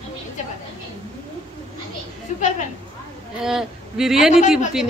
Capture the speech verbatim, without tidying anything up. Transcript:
Super. Biryani ತಿಂತೀನಿ.